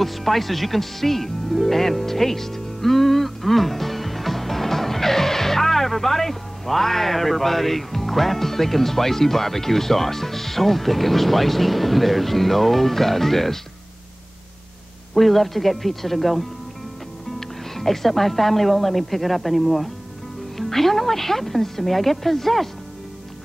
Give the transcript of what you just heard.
With spices you can see and taste. Mmm-mm. Hi, everybody. Bye, everybody. Kraft Thick and Spicy Barbecue Sauce. So thick and spicy, there's no contest. We love to get pizza to go. Except my family won't let me pick it up anymore. I don't know what happens to me. I get possessed.